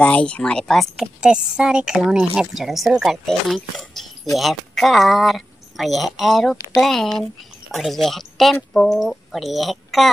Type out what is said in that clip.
Guys हमारे पास कितने सारे खिलौने हैं, तो चलो शुरू करते हैं। यह है कार और यह है एरोप्लेन और यह है टेम्पो और यह है कार।